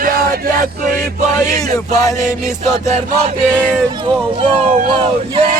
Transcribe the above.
П'ятку і поїдемо, файне місто Тернопіль. Воу, воу, воу, є!